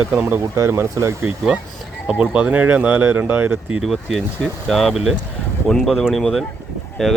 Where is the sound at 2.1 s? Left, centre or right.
Centre.